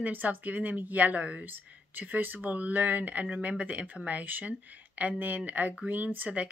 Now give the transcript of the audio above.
Themselves, giving them yellows to first of all learn and remember the information, and then a green so they